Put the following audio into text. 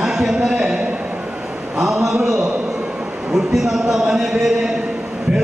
ಯಾಕೆಂದರೆ ಆ ಮಗಳು ಹುಟ್ಟಿದಂಥ ಮನೆ ಬೇರೆ.